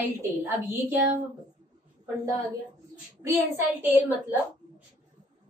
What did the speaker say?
Tell. अब ये क्या फंडा आ गया, प्रीहेंसाइल टेल मतलब।